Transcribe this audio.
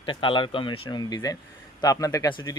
একটা colour combination এবং design. তো আপনাদের কাছে যদি